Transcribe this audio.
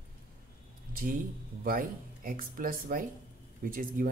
G y x plus y, which is given.